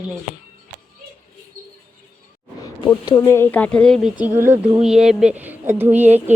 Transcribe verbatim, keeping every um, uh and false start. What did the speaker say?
নেবে। প্রথমে এই কাঁঠালের বিচিগুলো ধুয়ে ধুয়ে।